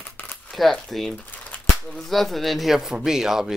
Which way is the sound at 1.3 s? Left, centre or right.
Left.